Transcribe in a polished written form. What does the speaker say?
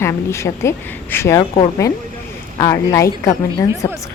ফ্যামিলির সাথে শেয়ার করবেন, আর like, comment and subscribe.